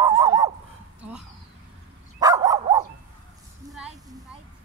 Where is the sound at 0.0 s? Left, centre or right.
Centre.